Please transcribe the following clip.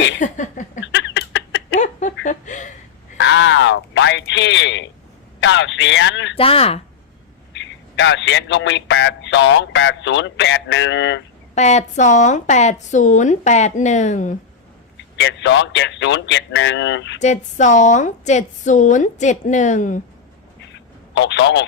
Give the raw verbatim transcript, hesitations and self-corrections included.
อ้าว ไปที่เก้าเสียน จ้า เก้าเสียนก็มีแปดสองแปดศูนย์แปดหนึ่ง แปดสองแปดศูนย์แปดหนึ่ง เจ็ดสองเจ็ดศูนย์เจ็ดหนึ่ง เจ็ดสองเจ็ดศูนย์เจ็ดหนึ่ง หกสองหก